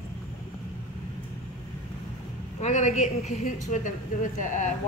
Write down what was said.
I'm gonna get in cahoots with the.